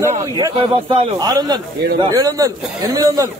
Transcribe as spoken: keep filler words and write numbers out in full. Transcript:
ముప్పై బస్తాలు. ఆరు వందలు, ఏడు వందలు, ఎనిమిది వందలు.